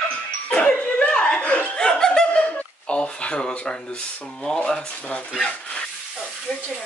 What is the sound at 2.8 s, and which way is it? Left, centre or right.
Speech, left.